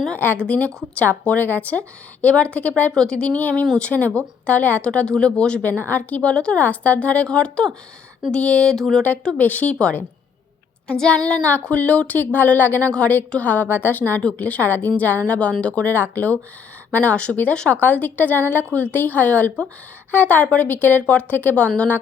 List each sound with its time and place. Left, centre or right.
0.4 s speech: centre
8.7 s speech: centre
9.0 s speech: centre